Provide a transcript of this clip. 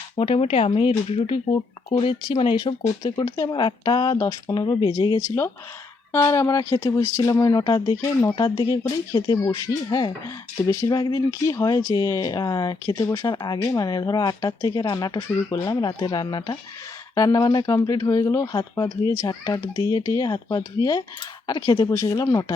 মোটামুটি আমি রুটি রুটি করেছি, মানে এসব করতে করতে আমার 8টা 10-15 বেজে গেছিলো। আর আমরা খেতে বসছিলাম ওই 9টার দিকে, 9টার দিকে করেই খেতে বসি। হ্যাঁ, তো বেশিরভাগ দিন কি হয় যে খেতে বসার আগে মানে ধরো 8টার থেকে রান্নাটা শুরু করলাম, রাতের রান্নাটা, রান্নাবান্না কমপ্লিট হয়ে গেলো, হাত পা ধুয়ে ঝাড় টাড় দিয়ে টিয়ে হাত পা ধুয়ে আর খেতে বসে গেলাম 9টা।